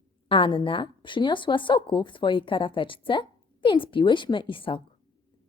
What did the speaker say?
Anna przyniosła soku w swojej karafeczce, więc piłyśmy i sok.